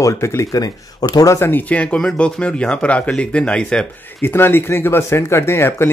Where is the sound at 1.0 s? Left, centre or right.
Left.